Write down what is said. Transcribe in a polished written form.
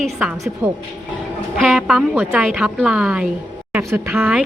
36 แพรปั๊มหัวใจทับลาย แบบสุดท้าย